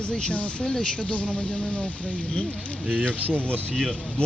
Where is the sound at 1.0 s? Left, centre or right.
Left.